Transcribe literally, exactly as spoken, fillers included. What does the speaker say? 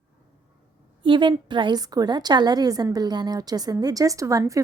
Even price కూడా చాలా రీజనబుల్గానే వచ్చేసింది, జస్ట్ వన్.